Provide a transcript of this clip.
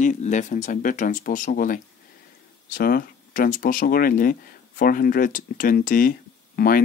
Left hand side be transpose so golai. So transpose so gore le 420 minus.